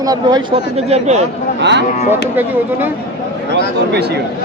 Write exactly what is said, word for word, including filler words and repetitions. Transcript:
আসবে ভাই, সত্তর কেজি আসবে? হ্যাঁ। সত্তর কেজি ওজনে। সত্তর বেশি।